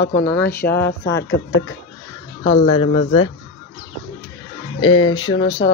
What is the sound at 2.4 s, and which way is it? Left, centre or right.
Speech, centre.